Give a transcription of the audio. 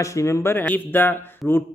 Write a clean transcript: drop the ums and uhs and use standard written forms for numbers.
Remember, if the root